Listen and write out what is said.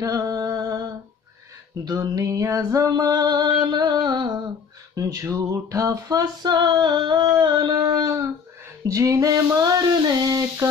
दुनिया ज़माना झूठा फसाना, जीने मरने का।